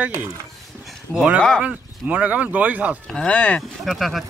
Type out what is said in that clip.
কি মনে করবেন দই খাচ্ছে। হ্যাঁ।